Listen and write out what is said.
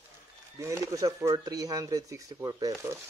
Binili ko siya for 364 pesos.